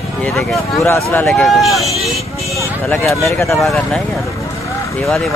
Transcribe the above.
ये देखें पूरा असला लेके घूम रहे हैं। हालांकि अमेरिका तबाह करना है क्या तुम्हें? दिवाली।